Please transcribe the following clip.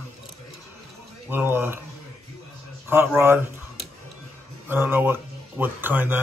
Little hot rod. I don't know what kind that